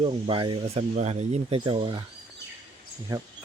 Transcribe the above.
ช่วงบ่ายว่าซั่นว่า ได้ยินเขาเจ้าว่า นี่ครับ